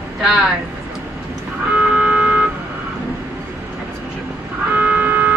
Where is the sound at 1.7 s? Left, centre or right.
Centre.